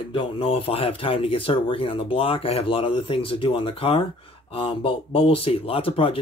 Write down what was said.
Don't know if I'll have time to get started working on the block. I have a lot of other things to do on the car, but we'll see. Lots of projects.